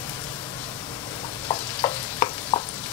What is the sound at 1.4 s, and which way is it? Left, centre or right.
Stir, centre.